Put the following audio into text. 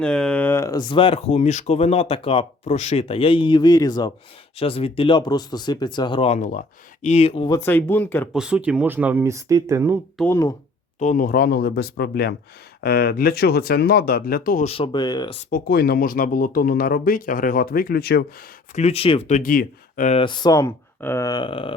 Зверху мішковина така прошита, я її вирізав. Зараз від тіля просто сипеться гранула. І в оцей бункер, по суті, можна вмістити, ну, тонну гранули без проблем. Для чого це треба? Для того, щоб спокійно можна було тонну наробити, агрегат виключив, включив тоді сам.